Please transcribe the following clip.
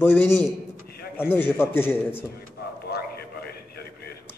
Vuoi venire? A noi ci fa piacere, insomma. Anche pare si sia ripreso.